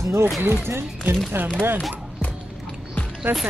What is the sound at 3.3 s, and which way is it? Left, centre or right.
Speech, right.